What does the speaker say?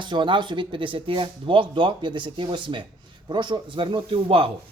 Всього-навсього від 52 до 58. Прошу звернути увагу.